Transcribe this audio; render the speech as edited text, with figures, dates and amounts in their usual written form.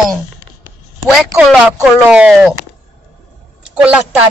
Pues con las tareas.